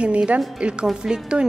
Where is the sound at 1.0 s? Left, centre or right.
Centre.